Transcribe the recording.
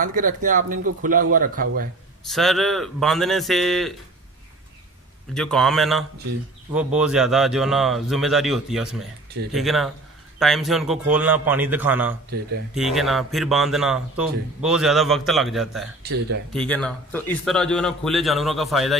बांध के रखते हैं, आपने इनको खुला हुआ रखा हुआ है। सर बांधने से जो काम है ना जी, वो बहुत ज़्यादा जो ना जिम्मेदारी होती है उसमें, ठीक है ना। टाइम से उनको खोलना, पानी दिखाना, ठीक है ना, फिर बांधना, तो बहुत ज़्यादा वक्त लग जाता है, ठीक है ना। तो इस तरह जो है ना खुले जानवरों का फ़ायदा।